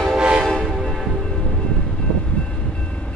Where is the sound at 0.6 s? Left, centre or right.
Centre.